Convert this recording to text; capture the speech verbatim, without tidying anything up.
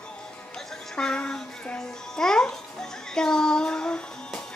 맛있겠죠.